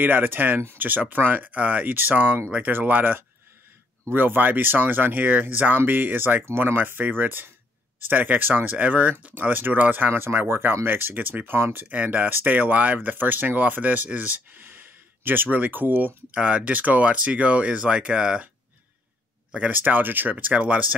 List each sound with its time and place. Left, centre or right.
0.0 s speech: right
11.9 s speech: right
16.3 s speech: right
19.7 s speech: right